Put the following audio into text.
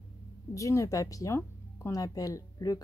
Du nœud papillon, qu'on appelle le